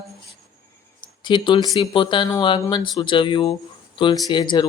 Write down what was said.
થી તુલસી પોતાનું આગમન સૂચવ્યું. તુલસીએ જરૂર.